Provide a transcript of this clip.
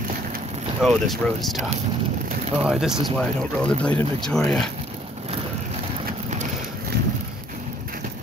Oh, this road is tough. Oh, this is why I don't rollerblade in Victoria.